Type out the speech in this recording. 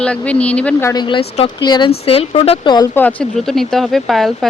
লাগবে নিয়ে নেবেন, কারণ এগুলো stock clearance sale, product অল্প আছে, দ্রুত নিতে হবে। পায়েল।